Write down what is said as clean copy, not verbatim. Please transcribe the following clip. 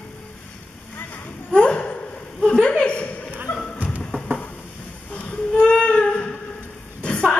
Hä? Wo bin ich? Och nö. Das war